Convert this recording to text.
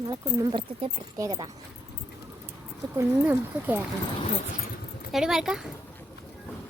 ഞങ്ങളെ കുന്നുംപുറത്തത്തെ പ്രത്യേകത, ഈ കുന്ന് നമുക്ക് കയറണം. എവിടെ മരക്കാം?